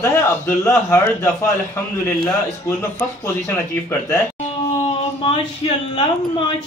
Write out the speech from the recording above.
है अब्दुल्ला हर दफ़ा अल्हम्दुलिल्लाह स्कूल में first position achieve करता है। माशाअल्लाह।